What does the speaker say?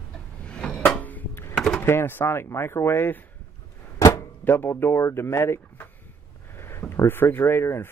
Panasonic microwave, double door Dometic refrigerator and